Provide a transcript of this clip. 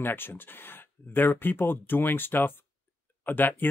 Connections. There are people doing stuff that